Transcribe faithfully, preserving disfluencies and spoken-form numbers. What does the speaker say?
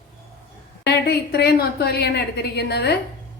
ആയിട്ട് ഇത്രയും നൊത്തോലിയാണ് എടുത്തിരിക്കുന്നത്.